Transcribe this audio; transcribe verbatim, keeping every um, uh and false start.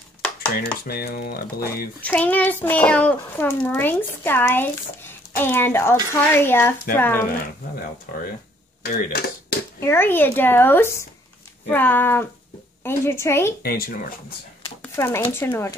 Trainer's Mail, I believe. Trainer's Mail from Ring Skies and Altaria from... No, no, no, not Altaria. Ariados. Ariados from Ancient Trait? Ancient Origins. From Ancient Origins.